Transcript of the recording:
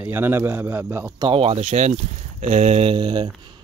يعني أنا بقطعه علشان.